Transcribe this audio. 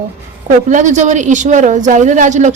कोपला तुझवर ईश्वर जाईल राजलक्ष्मी.